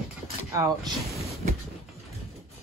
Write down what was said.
Ouch.